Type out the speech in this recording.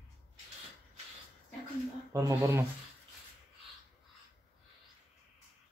Barma, barma.